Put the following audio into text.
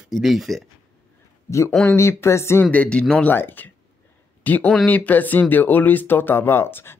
Ile-Ife. The only person they did not like, the only person they always thought about.